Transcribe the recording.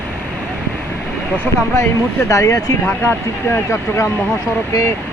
দর্শক, আমরা এই মুহূর্তে দাঁড়িয়ে আছি ঢাকা চট্টগ্রাম মহাসড়কে।